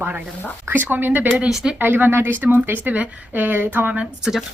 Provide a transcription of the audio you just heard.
Bahar aylarında. Kış kombininde bere değişti, eldivenler değişti, mont değişti ve tamamen sıcak.